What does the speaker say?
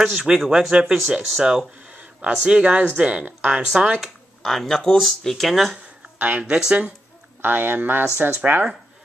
Christmas week of Episode 56. So, I'll see you guys then. I'm Sonic. I'm Knuckles, the Echidna. I am Vixen. I am Miles Cents Per Hour.